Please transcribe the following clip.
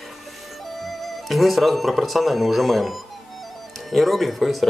И мы сразу пропорционально ужимаем иероглиф и сразу.